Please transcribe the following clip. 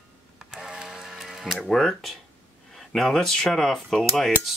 And it worked. Now let's shut off the lights.